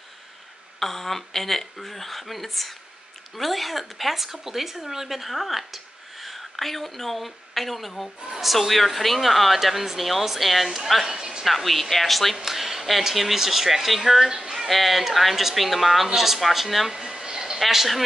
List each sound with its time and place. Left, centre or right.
0.7 s speech: centre
11.1 s speech: centre
11.4 s speech: centre
12.4 s speech: centre
17.1 s a sound: right
17.6 s speech: centre